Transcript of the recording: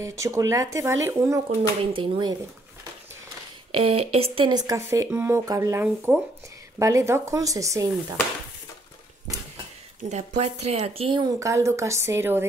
Chocolate vale 1,99. Este Nescafé Moca Blanco vale 2,60. Después trae aquí un caldo casero de